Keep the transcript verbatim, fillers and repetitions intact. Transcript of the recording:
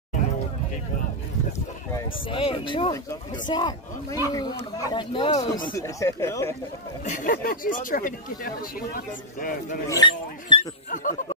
Sage, oh, what's that? That nose. She's trying to get out. She wants. Yeah, then I met all these.